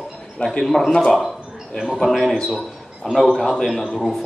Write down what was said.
Laakiin marnaba ma banaynayso annagoo ka hadlayna duruufo.